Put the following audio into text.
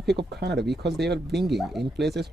Of Canada because they are bringing in places.